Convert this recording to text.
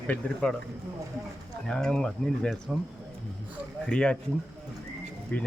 പെരിന്തരിപ്പാടം. ഞാൻ വന്നതിന് ശേഷം ക്രിയാറ്റിൻ പിന്നെ.